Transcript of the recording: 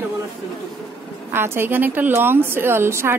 আচ্ছা, এখানে একটা লং শার্ট।